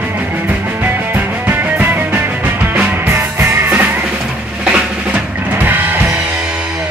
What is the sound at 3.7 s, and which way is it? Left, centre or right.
Music, right.